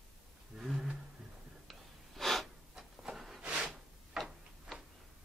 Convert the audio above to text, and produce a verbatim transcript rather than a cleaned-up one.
(no speech)